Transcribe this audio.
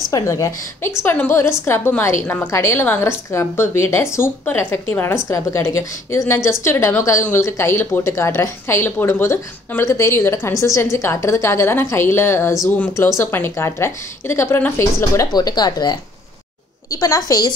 பண்ணுங்க. மிக்ஸ் பண்ணும்போது ஒரு ஸ்க்ரப்பு மாதிரி, நம்ம கடையில் வாங்குற ஸ்க்ரப்பை விட சூப்பர் எஃபெக்டிவான ஸ்க்ரப்பு கிடைக்கும். இது நான் ஜஸ்ட் ஒரு டெமோக்காக உங்களுக்கு கையில் போட்டு காட்டுறேன். கையில் போடும்போது நம்மளுக்கு தெரியும் இதோட கன்சிஸ்டன்சி காட்டுறதுக்காக தான் நான் கையில் ஜூம் க்ளோஸ்அப் பண்ணி காட்டுறேன். இதுக்கப்புறம் நான் ஃபேஸில் கூட போட்டு காட்டுவேன். இப்போ நான் ஃபேஸ்